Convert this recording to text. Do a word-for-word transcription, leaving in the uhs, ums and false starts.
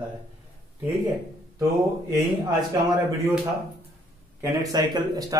है। ठीक है, तो यही आज का हमारा वीडियो था Kenneth cycle start.